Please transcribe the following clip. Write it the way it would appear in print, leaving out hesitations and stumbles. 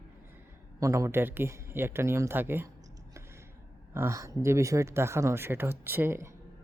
মোটামুটি আর কি এই একটা নিয়ম থাকে। যে বিষয়টা দেখানোর সেটা হচ্ছে।